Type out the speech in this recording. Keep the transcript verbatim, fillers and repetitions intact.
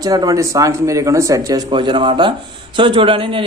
నచ్చినటువంటి సాంగ్స్ మీరు ఇక్కడ నుంచి సెట్ చేసుకోవచ్చు అనమాట. సో చూడండి, నేను.